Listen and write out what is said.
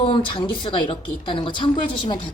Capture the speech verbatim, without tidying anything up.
장기수가 이렇게 있다는 거 참고해 주시면 될.